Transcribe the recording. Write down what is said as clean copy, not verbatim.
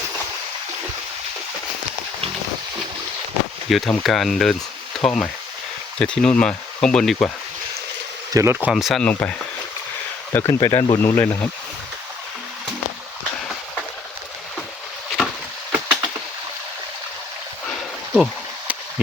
เดี๋ยวทำการเดินท่อใหม่ จากที่นู่นมาข้างบนดีกว่า จะลดความสั้นลงไป แล้วขึ้นไปด้านบนนู้นเลยนะครับ โอ้